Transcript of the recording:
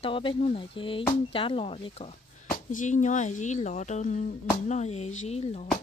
Tao bên nó này chứ chả lọ chứ có dí nhỏ dí lọ đâu nó vậy dí lọ.